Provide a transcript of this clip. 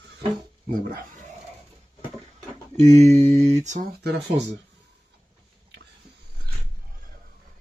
Dobra. I co? Terafozy.